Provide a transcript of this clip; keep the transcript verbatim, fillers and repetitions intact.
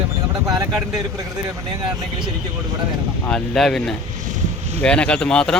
നമ്മുടെ പാലക്കാടിന്റെ ഒരു പ്രകൃതി രമണീയം കാണണമെങ്കിൽ ശരിക്കും ഇങ്ങോട്ട് ഇവിടെ വരണം. അല്ല പിന്നെ വേനൽക്കാലത്ത് മാത്രം.